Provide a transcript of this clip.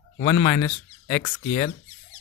1 minus x square.